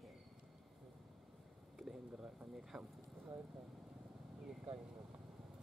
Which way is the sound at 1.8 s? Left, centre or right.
Centre.